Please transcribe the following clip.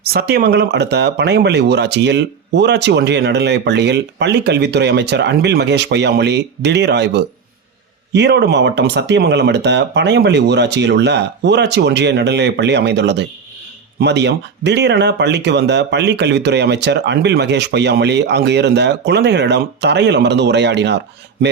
சத்தியமங்கலம் அடுத்த பனையம்பள்ளி ஊராட்சியில் ஊராட்சி ஒன்றிய நடுநிலைப் பள்ளியில் பள்ளிக் கல்வித்துறை அமைச்சர் அன்பில் மகேஷ் பொய்யாமொழி திடீர் ஆய்வு. ஈரோடு மாவட்டம் சத்தியமங்கலம் அடுத்த பனையம்பள்ளி ஊராட்சியில் உள்ள ஊராட்சி ஒன்றிய நடுநிலைப்பள்ளி அமைந்துள்ளது. மதியம் திடீரென பள்ளிக்கு வந்த பள்ளி கல்வித்துறை அமைச்சர் அன்பில் மகேஷ் பொய்யாமொழி அங்கு இருந்த குழந்தைகளிடம் தரையில் அமர்ந்து உரையாடினார்.